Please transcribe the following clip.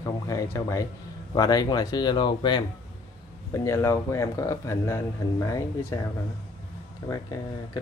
0267. Và đây cũng là số Zalo của em. Bên Zalo của em có up hình lên, hình máy phía sau rồi đó. Các bác kết.